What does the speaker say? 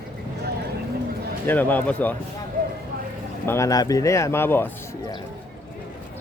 Yan o mga boss oh. Mga nabili na yan mga boss. Yan.